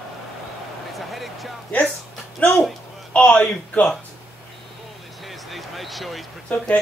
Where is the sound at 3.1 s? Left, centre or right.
Left.